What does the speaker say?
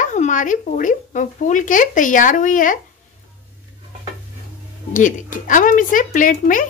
हमारी पूड़ी फूल के तैयार हुई है। ये देखिए, अब हम इसे प्लेट में